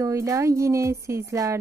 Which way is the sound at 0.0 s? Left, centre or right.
Right.